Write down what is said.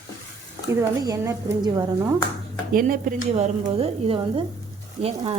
இது வந்து எண்ணெய் பிரிஞ்சு வரணும். எண்ணெய் பிரிஞ்சு வரும்போது இதை வந்து.